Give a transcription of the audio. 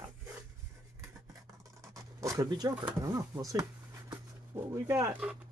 Or could be Joker. I don't know. We'll see what we got.